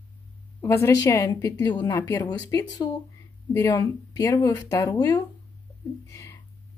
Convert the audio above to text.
Возвращаем петлю на первую спицу, берем первую, вторую.